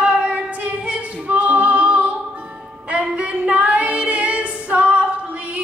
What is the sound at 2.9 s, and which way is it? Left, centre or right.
Female singing, right.